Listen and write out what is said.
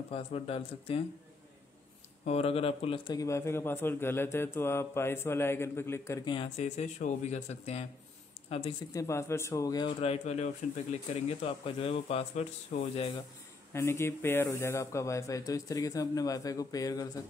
Password डाल सकते हैं। और अगर आपको लगता है कि वाईफाई का पासवर्ड गलत है तो आप इस वाले आइकन पर क्लिक करके यहाँ से इसे शो भी कर सकते हैं। आप देख सकते हैं पासवर्ड शो हो गया और राइट वाले ऑप्शन पर क्लिक करेंगे तो आपका जो है वो पासवर्ड शो हो जाएगा, यानी कि पेयर हो जाएगा आपका वाईफाई। तो इस तरीके से हम अपने वाईफाई को पेयर कर सकते हैं।